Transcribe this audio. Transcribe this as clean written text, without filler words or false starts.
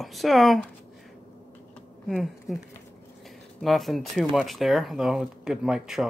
So, nothing too much there, though good Mike Trout.